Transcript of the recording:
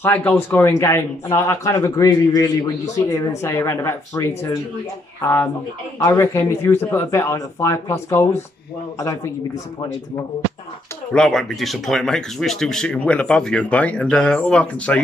High goal scoring game, and I kind of agree with you really when you sit there and say around about 3-2. I reckon if you were to put a bet on at 5+ goals, I don't think you'd be disappointed tomorrow. Well, I won't be disappointed, mate, because we're still sitting well above you, mate. And all I can say